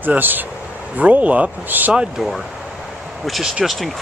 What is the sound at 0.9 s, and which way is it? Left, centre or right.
Speech, right.